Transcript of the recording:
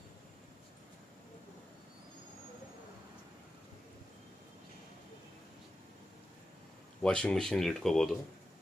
Washing machine ಇಟ್ಕೋಬೋದು.